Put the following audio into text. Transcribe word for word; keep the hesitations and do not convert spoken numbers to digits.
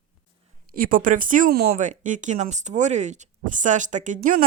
І попри всі умови, які нам створюють, все ж таки дню.